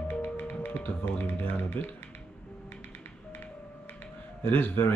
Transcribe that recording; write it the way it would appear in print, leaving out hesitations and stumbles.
I'll put the volume down a bit. It is very